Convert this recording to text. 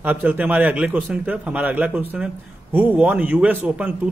अब चलते हैं हमारे अगले क्वेश्चन की तरफ। हमारा अगला क्वेश्चन है, who won US Open.